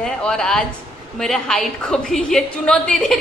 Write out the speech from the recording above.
और आज मेरे हाइट को भी ये चुनौती दे।